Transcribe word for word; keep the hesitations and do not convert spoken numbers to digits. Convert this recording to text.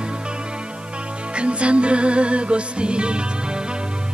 Când s-a îndrăgostit.